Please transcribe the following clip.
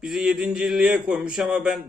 Bizi 7.liğe koymuş ama ben